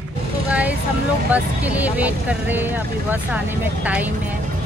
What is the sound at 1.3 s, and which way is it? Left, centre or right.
Speech, centre.